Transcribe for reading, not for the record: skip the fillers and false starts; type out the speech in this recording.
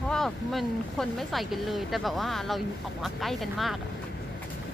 เพราะว่ามันคนไม่ใส่กันเลย แต่แบบว่าเราออกมาใกล้กันมากอะ